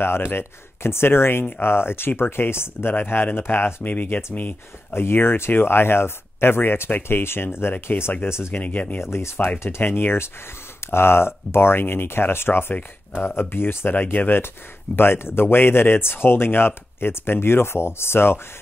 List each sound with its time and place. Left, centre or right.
0.0 s speech: left
3.8 s speech: left
4.9 s speech: left
7.9 s speech: left
8.3 s speech: left
8.5 s speech: left
9.1 s speech: left